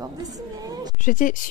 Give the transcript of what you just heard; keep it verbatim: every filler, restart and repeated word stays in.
J'étais